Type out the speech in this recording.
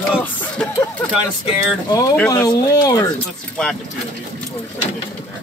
Hooks. I'm kind of scared. Oh my lord! Let's whack a few of these before we start digging in there.